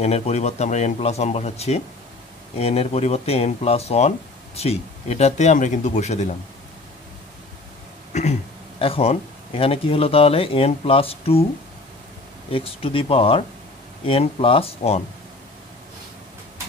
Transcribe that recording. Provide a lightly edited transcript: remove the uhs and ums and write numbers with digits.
N এর পরিবর্তে আমরা N plus one বসাচ্ছি, এন এর পরিবর্তে N plus one three, এটাতে আমরা কিন্তু বসে দিলাম। এখন এখানে কি হলো তাহলে? N plus two x to the power n plus one।